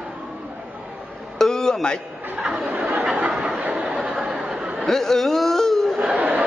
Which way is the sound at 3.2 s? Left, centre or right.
Centre.